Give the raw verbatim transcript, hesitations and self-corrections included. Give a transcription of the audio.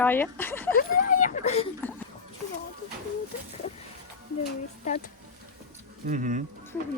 Дивись, тат. Угу.